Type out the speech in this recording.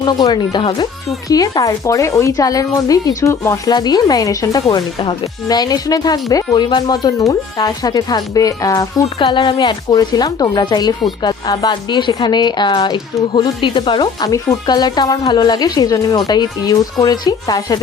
করে নিতে হবে। শুকিয়ে তারপরে ওই চালের মধ্যেই কিছু মশলা দিয়ে ম্যারিনেশনটা করে নিতে হবে। ম্যারিনেশনে থাকবে পরিমাণ মতো নুন, তার সাথে থাকবে ফুড কালার আমি অ্যাড করেছিলাম, তোমরা চাইলে ফুড কালার বাদ দিয়ে সেখানে একটু হলুদ দিতে পারো। আমি ফুড কালারটা আমার ভালো লাগে সেই জন্য আমি ওটাই ইউজ করেছি। তার সাথে।